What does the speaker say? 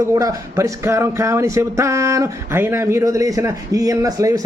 కూడా పరిష్కారం కావని చెబుతాను. అయినా మీరు వదిలేసిన ఈ ఎన్ఎస్ లైవ్.